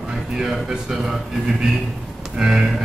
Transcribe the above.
IKEA, Bestseller, ABB.